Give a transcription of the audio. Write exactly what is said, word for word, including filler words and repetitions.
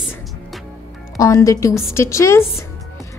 On the two stitches.